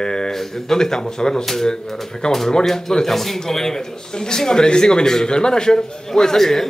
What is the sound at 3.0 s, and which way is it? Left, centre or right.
A man's voice, centre.